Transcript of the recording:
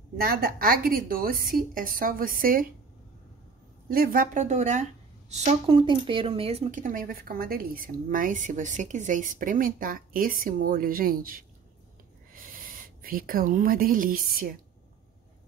Nada agridoce, é só você levar pra dourar só com o tempero mesmo, que também vai ficar uma delícia. Mas se você quiser experimentar esse molho, gente, fica uma delícia.